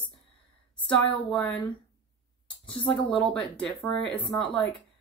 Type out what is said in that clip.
Style one. It's just like a little bit different. It's not like